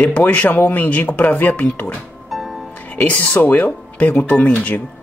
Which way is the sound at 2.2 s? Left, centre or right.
Centre.